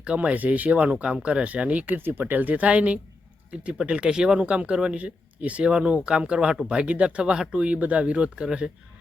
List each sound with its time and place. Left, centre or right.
0.0 s speech: right
2.2 s speech: right; by 8.7 s centre